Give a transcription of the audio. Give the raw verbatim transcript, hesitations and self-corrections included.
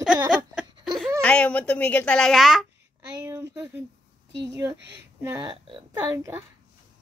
Ayaw mo tumigil talaga? Ayaw mo tigil na talaga.